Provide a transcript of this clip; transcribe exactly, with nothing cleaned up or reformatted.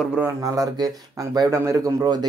Bro, நல்லாயிருக்கு, நாங்கள் பயப்படாமல் இருக்கோம் ப்ரோ.